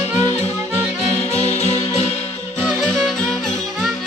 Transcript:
(no speech)